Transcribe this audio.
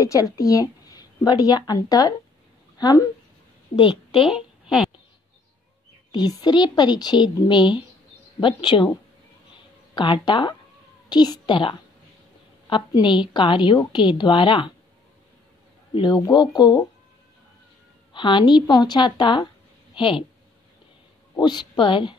चलती है। बढ़िया अंतर हम देखते हैं। तीसरे परिच्छेद में बच्चों, कांटा किस तरह अपने कार्यों के द्वारा लोगों को हानि पहुंचाता है, उस पर।